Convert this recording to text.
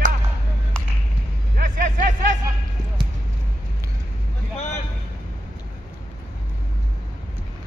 Yes.